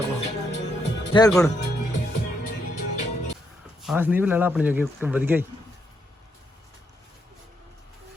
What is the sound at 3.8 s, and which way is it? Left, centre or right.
Speech, centre.